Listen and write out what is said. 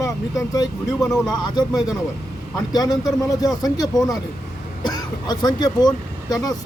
मी त्यांचा एक व्हिडिओ बनवला आझाद मैदानावर आणि त्यानंतर मला जे असंख्य फोन आले, असंख्य फोन त्यांना.